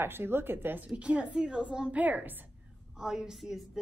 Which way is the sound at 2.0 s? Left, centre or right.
Right.